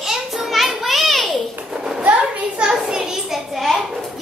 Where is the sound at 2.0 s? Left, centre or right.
Right.